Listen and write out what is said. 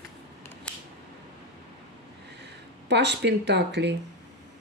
Паж Пентаклей.